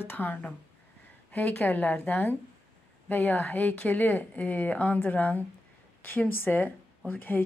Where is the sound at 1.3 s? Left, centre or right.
Left.